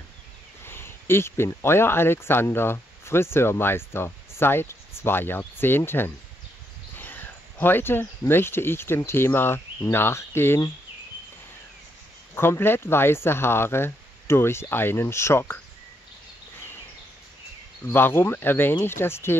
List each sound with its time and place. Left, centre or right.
0.7 s speech: left
7.0 s a sound: left
8.3 s speech: left
12.4 s speech: left
17.8 s speech: left